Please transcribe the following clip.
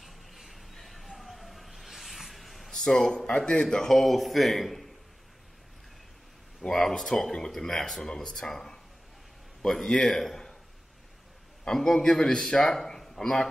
So I did the whole thing while I was talking with the mask on all this time. But yeah, I'm gonna give it a shot. I'm not